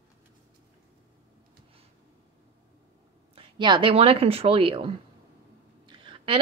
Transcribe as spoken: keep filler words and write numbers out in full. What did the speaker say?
Yeah, they want to control you. And